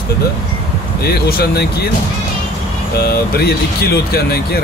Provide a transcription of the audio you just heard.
Dedi. И o'shandan keyin bir yil, 2 yil o'tgandan keyin.